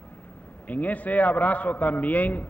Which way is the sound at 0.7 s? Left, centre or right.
Left.